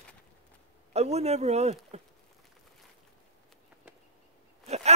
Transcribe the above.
I would never.